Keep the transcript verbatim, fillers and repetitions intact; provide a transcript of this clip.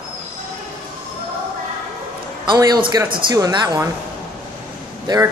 Only able to get up to two on that one. There.